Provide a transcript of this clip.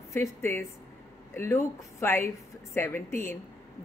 Fifth is Luke 5:17.